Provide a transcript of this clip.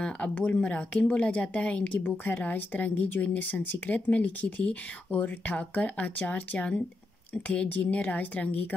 अबुल मराकिन बोला जाता है। इनकी बुक है राजतरंगी जो इन्हें संस्कृत में लिखी थी, और ठाकर आचार्य चंद थे जिन्हें राजतरंगी का।